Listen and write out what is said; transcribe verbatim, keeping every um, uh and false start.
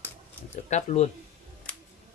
Mình sẽ cắt luôn.